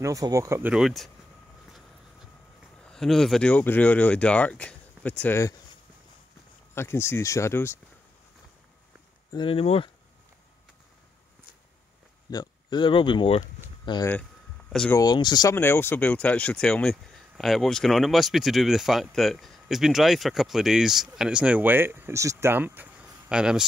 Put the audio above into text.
I know if I walk up the road, I know the video will be really, really dark, but I can see the shadows. Are there any more? No, there will be more as I go along. So someone else will be able to actually tell me what was going on. It must be to do with the fact that it's been dry for a couple of days and it's now wet. It's just damp, and I'm